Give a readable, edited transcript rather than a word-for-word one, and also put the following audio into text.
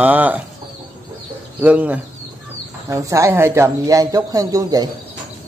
Lưng nè, sái hơi trầm gì gian chút ha chú anh chị.